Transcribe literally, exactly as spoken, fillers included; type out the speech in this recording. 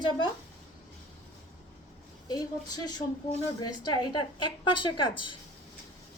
যাবা। এই হচ্ছে সম্পূর্ণ ড্রেসটা। এটার এক পাশে কাজ।